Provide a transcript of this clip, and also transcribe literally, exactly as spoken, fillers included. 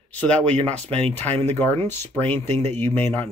So that way you're not spending time in the garden spraying thing that you may not